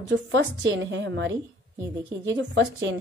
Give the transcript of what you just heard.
जो first chain है हमारी, ये देखिए, ये जो फर्स्ट चेन।